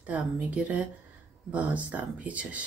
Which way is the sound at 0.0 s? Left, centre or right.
Right.